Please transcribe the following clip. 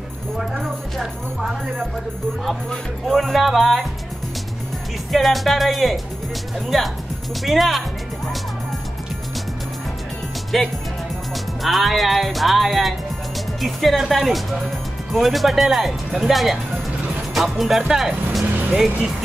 तो हटा ना उससे चार्ज, तुम पागल है। अपन ना भाई, किससे डरता रहिए, समझा? तू पीना देख, आए आए भाई आए, किससे डरता नहीं, कोई भी पटेल आए, समझा क्या? अपन डरता है एक चीज।